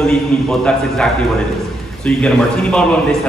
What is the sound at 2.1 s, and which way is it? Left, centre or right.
Speech, centre.